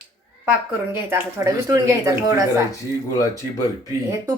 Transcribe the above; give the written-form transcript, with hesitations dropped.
पाक करून घ्यायचा, असा थोडा वितळून घ्यायचा बर्फी थोडासा. करायची गुळाची बर्फी. हे तूप.